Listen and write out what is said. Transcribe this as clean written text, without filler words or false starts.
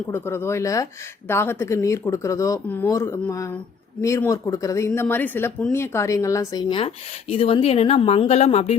கொடுக்குறதோ, இல்லை தாகத்துக்கு நீர் கொடுக்குறதோ, நீர்மோர் கொடுக்கறது, இந்த மாதிரி சில புண்ணிய காரியங்கள்லாம் செய்யுங்க. இது வந்து என்னென்னா மங்களம் அப்படின்னு.